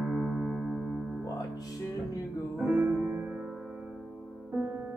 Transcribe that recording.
Watching you go.